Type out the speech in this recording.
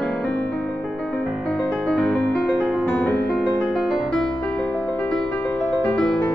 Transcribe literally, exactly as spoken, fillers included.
(no speech)